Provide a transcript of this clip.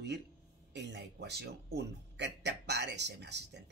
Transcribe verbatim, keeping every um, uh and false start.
En la ecuación uno. ¿Qué te parece, mi asistente?